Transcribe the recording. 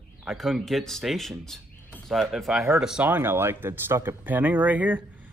I couldn't get stations. So if I heard a song I liked, I'd stuck a penny right here.